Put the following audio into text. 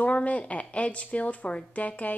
Dormant at Edgefield for a decade.